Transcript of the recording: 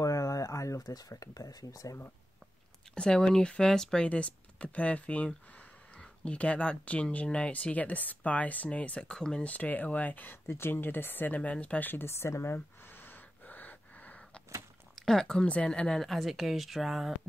I love this freaking perfume so much. So when you first spray the perfume, you get that ginger note, so you get the spice notes that come in straight away. The ginger, the cinnamon, especially the cinnamon. That comes in, and then as it goes